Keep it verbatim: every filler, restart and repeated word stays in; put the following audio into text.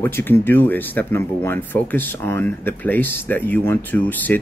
What you can do is, step number one, focus on the place that you want to sit.